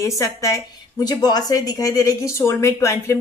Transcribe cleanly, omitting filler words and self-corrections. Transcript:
दे सकता है। मुझे बहुत सारे दिखाई दे रहे हैं कि soulmate twin flame.